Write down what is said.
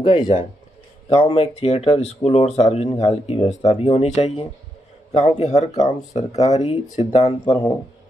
उगाई जाए। गांव में एक थिएटर, स्कूल और सार्वजनिक हॉल की व्यवस्था भी होनी चाहिए। गांव के हर काम सरकारी सिद्धांत पर हो।